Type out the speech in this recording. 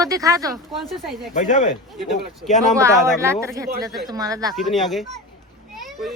दिखा दो. कौन सा साइज है? भाई साहब, वो क्या नाम बघू, आवडला बताया था आपने वो? तर घेतलं तर तुम्हाला दाखव. कितनी आगे?